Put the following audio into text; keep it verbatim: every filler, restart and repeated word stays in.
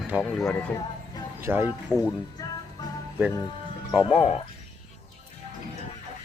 ท้องเรือเนี่ยเขา ใช้ปูน เป็นต่อหม้อ